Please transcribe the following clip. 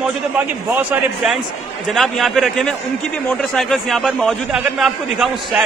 मौजूद है। बाकी बहुत सारे ब्रांड्स जनाब यहाँ पे रखे हुए हैं, उनकी भी मोटरसाइकिल्स यहाँ पर मौजूद है। अगर मैं आपको दिखाऊं।